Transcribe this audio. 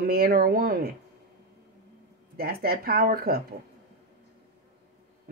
Man or a woman. That's that power couple.